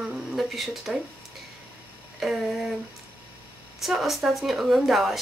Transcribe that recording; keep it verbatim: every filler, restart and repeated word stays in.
Napiszę tutaj. Co ostatnio oglądałaś?